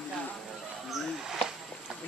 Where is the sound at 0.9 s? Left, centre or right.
Centre.